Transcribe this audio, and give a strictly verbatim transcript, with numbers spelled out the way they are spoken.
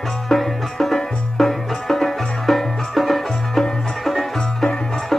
(no speech)